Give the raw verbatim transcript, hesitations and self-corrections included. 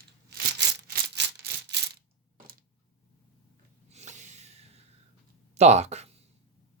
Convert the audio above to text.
Так.